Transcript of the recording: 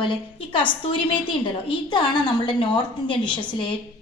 അതുപോലെ ഈ കസ്തൂരി മേത്തി ഉണ്ടല്ലോ, ഇതാണ് നമ്മളുടെ നോർത്ത് ഇന്ത്യൻ ഡിഷസിലെ.